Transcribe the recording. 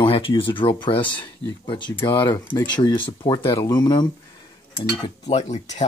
Don't have to use a drill press, but you gotta make sure you support that aluminum, and you could lightly tap.